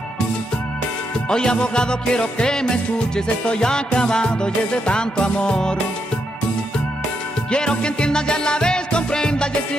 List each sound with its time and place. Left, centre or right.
1.3 s music: centre
7.5 s music: left